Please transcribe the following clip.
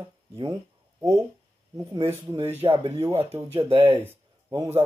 31 ou no começo do mês de abril até o dia 10. Vamos